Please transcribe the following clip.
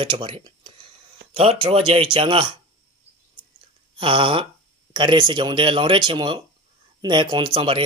དྲིས་པ་རེད། ད་དྲི་བ་185། ག་རེ་ཟེར་གྱི་འོང་དུས་ལམ་རིམ་ཆེན་མོ་ནས་གང་དུ་བརྩམས་པ་རེད།